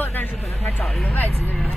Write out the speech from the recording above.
但是可能他找一个外籍的人来。